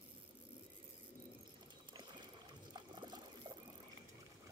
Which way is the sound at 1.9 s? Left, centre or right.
Centre.